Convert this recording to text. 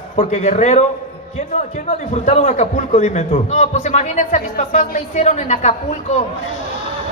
Porque Guerrero, ¿quién no ha disfrutado un Acapulco? Dime tú. No, pues imagínense, mis papás me hicieron en Acapulco.